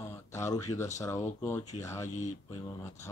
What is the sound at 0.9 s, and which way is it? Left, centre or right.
Speech, centre.